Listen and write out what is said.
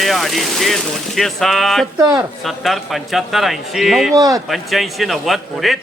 250, 260, 70. 70, 75, 80. 90. 90, 85, 90 पुढे.